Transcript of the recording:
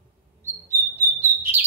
(no speech)